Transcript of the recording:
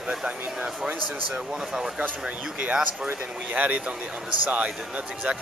But I mean, for instance, one of our customers in UK asked for it, and we had it on the side, not exactly.